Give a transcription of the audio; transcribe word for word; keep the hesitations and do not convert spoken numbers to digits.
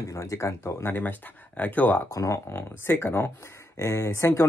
の時間となりました。今日はこの聖歌の、えー、宣教。